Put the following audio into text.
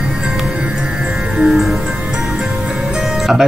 Apa.